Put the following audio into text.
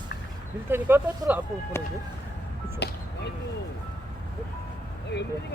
밀 테니까 배트를 앞으로 보내고. 그렇죠.